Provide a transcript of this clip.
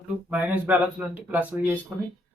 Minus బ్యాలెన్స్లు ఉంటే ప్లస్లు చేసుకుని.